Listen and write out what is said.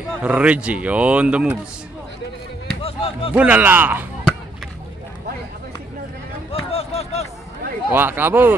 Reggie on the moves. Bunala. Wah, kabot.